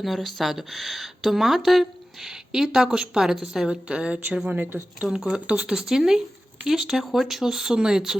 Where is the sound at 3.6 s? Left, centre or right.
Right.